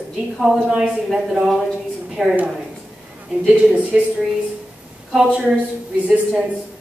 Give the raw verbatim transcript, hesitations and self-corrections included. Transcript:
Decolonizing methodologies and paradigms, indigenous histories, cultures, resistance,